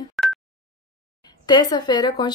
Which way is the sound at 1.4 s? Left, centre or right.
Centre.